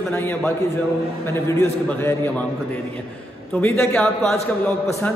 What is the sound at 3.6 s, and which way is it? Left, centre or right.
A man's voice, centre.